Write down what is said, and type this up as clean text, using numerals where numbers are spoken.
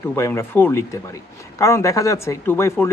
2 by আমরা 4 লিখতে পারি। কারণ দেখা যাচ্ছে 2 বাই 4।